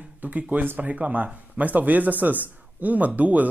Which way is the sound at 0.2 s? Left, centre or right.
Right.